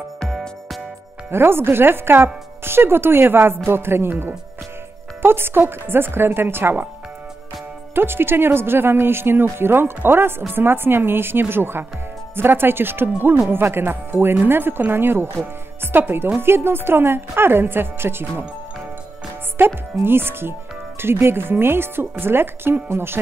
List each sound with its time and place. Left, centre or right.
0.2 s music: centre
1.3 s speech: right
7.9 s speech: right
19.6 s speech: right